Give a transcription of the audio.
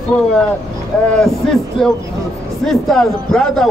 Sisters, brother.